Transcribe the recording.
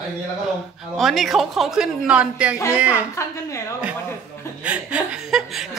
อย่างนี้แล้วก็ลง อ๋อนี่เขาขึ้นนอนเตียง แค่ นี่ สามขั้นก็เหนื่อยแล้วลงมาถึง ลงอย่างนี้